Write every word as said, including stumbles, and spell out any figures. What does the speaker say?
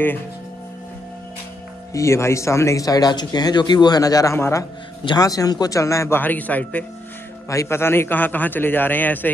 ये भाई सामने की साइड आ चुके हैं, जो कि वो है नज़ारा हमारा जहाँ से हमको चलना है बाहर की साइड पे। भाई पता नहीं कहाँ कहाँ चले जा रहे हैं ऐसे।